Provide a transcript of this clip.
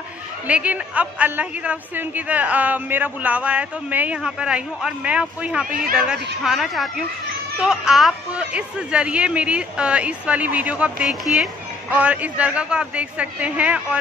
लेकिन अब अल्लाह की तरफ से उनकी मेरा बुलावा आया तो मैं यहाँ पर आई हूँ और मैं आपको यहाँ पे ये दरगाह दिखाना चाहती हूँ। तो आप इस ज़रिए मेरी इस वाली वीडियो को आप देखिए और इस दरगाह को आप देख सकते हैं। और।